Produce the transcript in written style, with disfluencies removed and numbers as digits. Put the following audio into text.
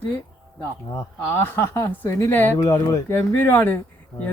ഇതാ. സുനിലെ അടിപൊളി, അടിപൊളി. ഗംഭീരമാണ്.